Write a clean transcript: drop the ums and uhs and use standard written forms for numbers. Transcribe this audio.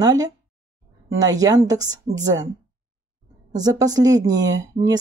На Яндекс.Дзен. За последние